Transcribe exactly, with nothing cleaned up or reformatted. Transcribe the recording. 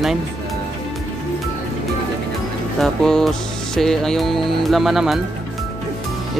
Nine. Tapos si, yung laman naman.